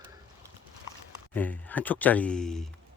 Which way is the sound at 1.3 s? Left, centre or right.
Centre.